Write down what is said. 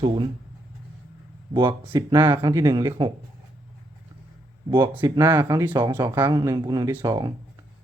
0 บวก 10 หน้าครั้งที่ 1 เลข 6 บวก 10 หน้าครั้งที่ 2 2 ครั้ง 1บวก1ได้2